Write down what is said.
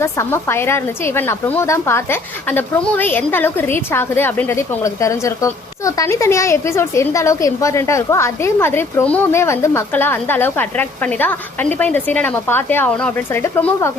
செம்ம ஃபயராக இருந்துச்சு. ஈவன் நான் ப்ரோமோ தான் பார்த்தேன். அந்த ப்ரோமோவே எந்த அளவுக்கு ரீச் ஆகுது அப்படின்றது இப்போ உங்களுக்கு தெரிஞ்சிருக்கும். ஸோ தனித்தனியாக எபிசோட்ஸ் எந்த அளவுக்கு இம்பார்ட்டண்ட்டாக இருக்கோ, அதே மாதிரி ப்ரோமோவுமே வந்து மக்களை அந்த அளவுக்கு அட்ராக்ட் பண்ணி தான் கண்டிப்பாக இந்த சீனை நம்ம பார்த்தே ஆகணும் அப்படின்னு சொல்லிட்டு ப்ரோமோ பார்க்கும்.